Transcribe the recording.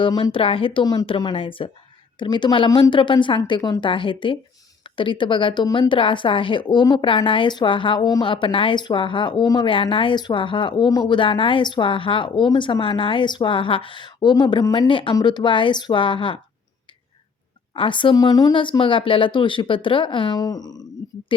मंत्र आहे तो मंत्र म्हणायचं. तर मी तुम्हाला मंत्र पण सांगते कोणता आहे ते. तर इथं बघा, तो मंत्र असा आहे: ओम प्राणाय स्वाहा, ओम अपनाय स्वाहा, ओम व्यानाय स्वाहा, ओम उदानाय स्वाहा, ओम समानाय स्वाहा, ओम ब्रह्मण्य अमृतवाय स्वाहा. असं म्हणूनच मग आपल्याला तुळशीपत्र ते.